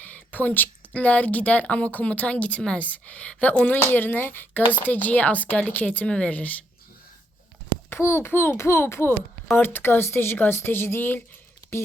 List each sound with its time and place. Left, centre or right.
0.0 s a sound: left
0.9 s speech: left
3.8 s speech: left
7.9 s a child's voice: left
8.5 s speech: left
10.3 s speech: left